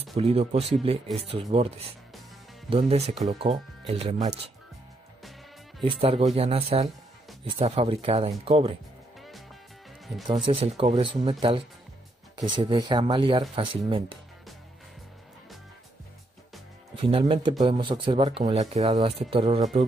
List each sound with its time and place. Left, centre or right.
0.1 s speech: right
2.7 s speech: right
5.9 s speech: right
10.3 s speech: centre
16.9 s speech: centre